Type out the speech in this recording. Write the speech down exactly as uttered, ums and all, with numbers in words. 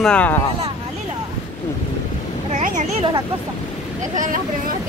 Al hilo. Regaña al hilo la cosa. Esas son las primeras.